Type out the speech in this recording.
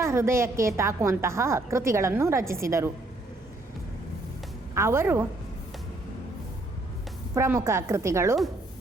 ಹೃದಯಕ್ಕೆ ತಾಕುವಂತಹ ಕೃತಿಗಳನ್ನು ರಚಿಸಿದರು. ಅವರು ಪ್ರಮುಖ ಕೃತಿಗಳು.